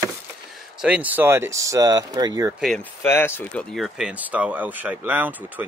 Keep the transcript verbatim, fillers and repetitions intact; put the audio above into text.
So inside it's uh, very European fare. So we've got the European style L-shaped lounge with twin